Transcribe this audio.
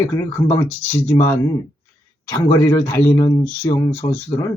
그러니까 금방 지치지만 장거리를 달리는 수영 선수들은.